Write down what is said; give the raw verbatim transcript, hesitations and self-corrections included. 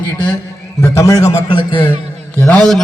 இந்த தமிழக மக்களுக்கு ஏதாவது.